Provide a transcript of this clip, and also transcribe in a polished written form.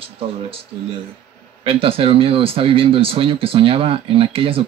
Resultado del éxito del día de hoy. Penta Cero Miedo está viviendo el sueño que soñaba en aquellas